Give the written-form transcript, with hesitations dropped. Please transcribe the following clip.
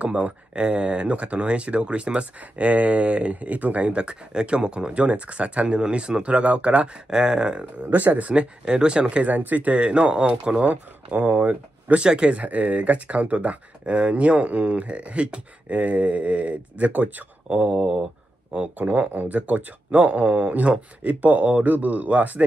こんばんは。農家との編集でお送りしてます。1分間ユンタク。今日もこの情熱草チャンネルのニュースの虎側から、ロシアですね。ロシアの経済についての、この、ロシア経済、ガチカウントダウン、日本、平均、絶好調。この絶好調の日本。一方、ルーブルはすで